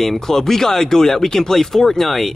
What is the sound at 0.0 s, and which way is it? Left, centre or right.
Speech, centre.